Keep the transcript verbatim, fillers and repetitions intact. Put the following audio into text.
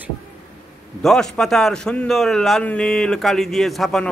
দশ পাতার সুন্দর লাল নীল কালি দিয়ে ছাপানো।